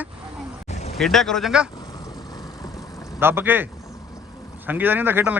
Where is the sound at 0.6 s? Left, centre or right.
Centre.